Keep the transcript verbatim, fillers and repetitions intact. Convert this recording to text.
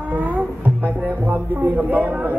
ไปแสดงความยินดีกับน้องหน่อย